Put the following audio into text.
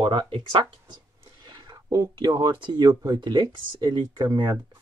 Exakt. Och jag har 10 upphöjt till x är lika med.